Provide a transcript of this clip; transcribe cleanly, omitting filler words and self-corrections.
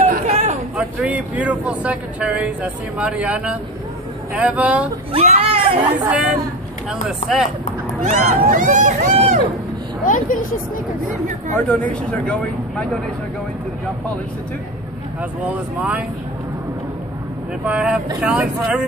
Our three beautiful secretaries, I see Mariana, Eva, yes, Susan, and Lisette. Yeah. Let him finish his Snickers. Our donations are going, my donations are going to the John Paul Institute. As well as mine. And if I have a challenge for everybody.